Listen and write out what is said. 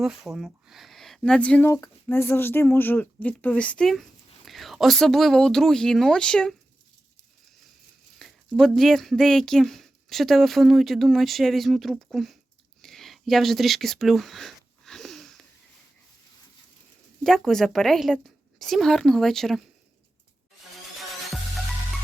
Телефону. На дзвінок не завжди можу відповісти, особливо у другій ночі, бо є деякі, що телефонують і думають, що я візьму трубку. Я вже трішки сплю. Дякую за перегляд. Всім гарного вечора.